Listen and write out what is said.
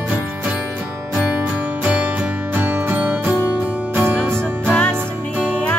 It's no surprise to me.